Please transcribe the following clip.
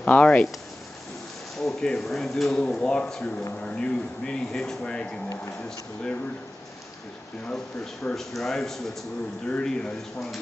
All right. Okay, we're going to do a little walkthrough on our new mini hitch wagon that we just delivered. It's been out for its first drive, so it's a little dirty, and I just wanted to